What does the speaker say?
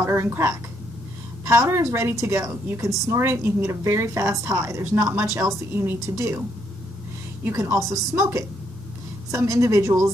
And crack. Powder is ready to go. You can snort it, you can get a very fast high. There's not much else that you need to do. You can also smoke it. Some individuals